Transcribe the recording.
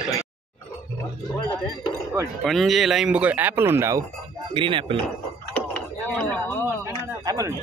ಒಂಜಿ lime book apple ಉಂಡಾವು, green apple.